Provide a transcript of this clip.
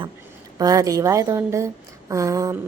അപ്പോൾ ലീവായതുകൊണ്ട്.